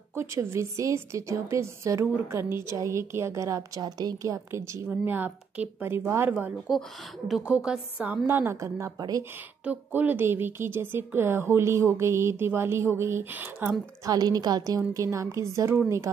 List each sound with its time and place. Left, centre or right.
0.1 s a woman's voice: right
3.8 s a woman's voice: right
5.0 s a woman's voice: right
6.7 s a woman's voice: centre; by 8.9 s right
8.9 s a woman's voice: right
9.7 s a woman's voice: right
14.0 s a woman's voice: right